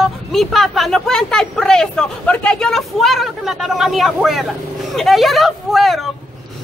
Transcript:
Mi papá no pueden estar presos porque ellos no fueron los que mataron a mi abuela. Ellos no fueron.